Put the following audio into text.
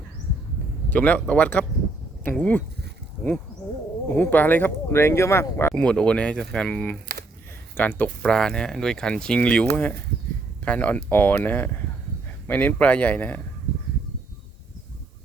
จมแล้วตะวัดครับ โอ้โห โอ้โห โอ้โหปลาเลยครับ แรงเยอะมากผู้หมวดโอเนี่ยจะทำการตกปลานะฮะด้วยคันชิงหลิวฮะ คันอ่อนๆนะฮะ ไม่เน้นปลาใหญ่นะฮะ